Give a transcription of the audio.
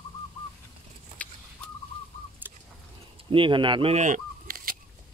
นี่ขนาดไม่ได้